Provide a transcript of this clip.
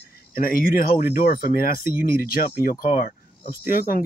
And you didn't hold the door for me, and I see you need to jump in your car, I'm still gonna